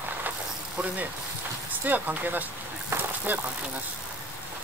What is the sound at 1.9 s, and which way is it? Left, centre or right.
Speech, right.